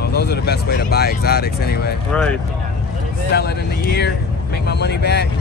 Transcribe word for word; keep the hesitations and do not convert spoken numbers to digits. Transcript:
Those are the best way to buy exotics anyway. Right. Sell it in the year, make my money back.